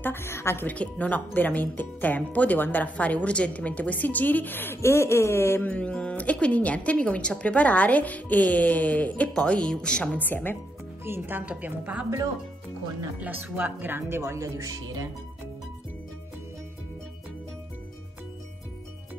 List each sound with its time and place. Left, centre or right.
0.0 s a woman's voice: left
0.7 s speech: centre; by 5.7 s left
5.7 s speech: centre
10.1 s speech: left
11.1 s speech: right
11.4 s a woman's voice: centre
13.2 s speech: right